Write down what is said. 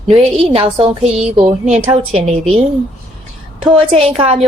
နွေဤနောက်ဆုံးခရီးကိုနှင်ထုတ်ချင်နေသည်။ထိုအချိန်အခါမျို